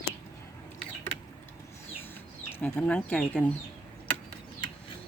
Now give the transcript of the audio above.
ให้กำลังใจกัน